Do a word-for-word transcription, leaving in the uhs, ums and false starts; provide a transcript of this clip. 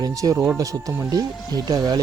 இருந்துச்சு. ரோட்டை சுத்தம் பண்ணி நீட்டாக வேலையை.